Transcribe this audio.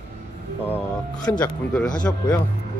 큰 작품들을 하셨고요.